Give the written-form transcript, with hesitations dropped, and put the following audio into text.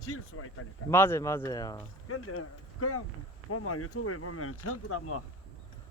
지을 수가 있다니까. 맞아요, 맞아요. 근데 그냥 보면 유튜브에 보면 전부 다 뭐.